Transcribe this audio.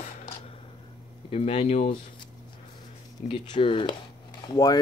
Your manuals, you get your wire.